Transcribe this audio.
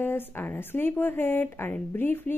And a sleeper hit, and it briefly